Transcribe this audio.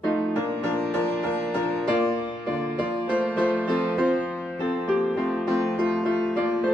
(no speech)